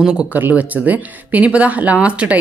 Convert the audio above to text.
കുക്കറിൽ വെച്ചത്. പിന്നെ ഇപ്പോൾ ലാസ്റ്റ് ടൈം.